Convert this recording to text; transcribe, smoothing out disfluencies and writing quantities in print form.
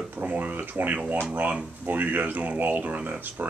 Put them away with a 20-1 run. What were you guys doing well during that spurt?